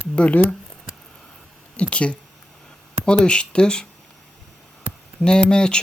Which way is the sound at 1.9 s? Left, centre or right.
Centre.